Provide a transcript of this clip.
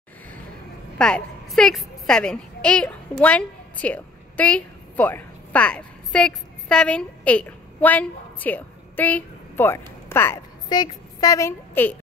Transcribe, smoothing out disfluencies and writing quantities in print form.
5, 6, 7, 8, 1, 2, 3, 4, 5, 6, 7, 8, 1, 2, 3, 4, 5, 6, 7, 8.